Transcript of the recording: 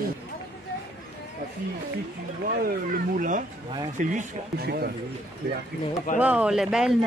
Si tu vois le moulin, c'est juste. Wow, le belle.